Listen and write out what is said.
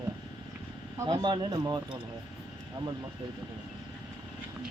સામાન હે ને મહત્વનો હે, સામાન મસ્ત રીતે.